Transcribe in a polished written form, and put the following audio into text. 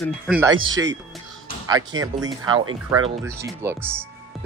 In nice shape. I can't believe how incredible this Jeep looks.